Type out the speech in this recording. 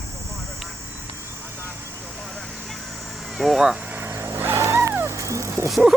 โอ้